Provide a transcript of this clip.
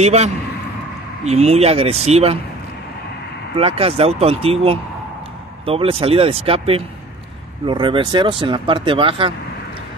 Y muy agresiva. Placas de auto antiguo, doble salida de escape, los reverseros en la parte baja.